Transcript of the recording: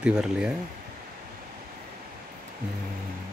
வரலையா?